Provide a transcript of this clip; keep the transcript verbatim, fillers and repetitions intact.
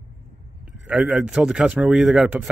I, I told the customer we either gotta put